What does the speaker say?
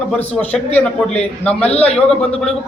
ಭರಿಸುವ ಶಕ್ತಿಯನ್ನು ಕೊಡಲಿ. ನಮ್ಮೆಲ್ಲ ಯೋಗ ಬಂಧುಗಳಿಗೂ.